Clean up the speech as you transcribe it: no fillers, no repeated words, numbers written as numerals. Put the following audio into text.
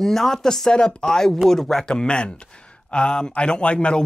Not the setup I would recommend. I don't like metal.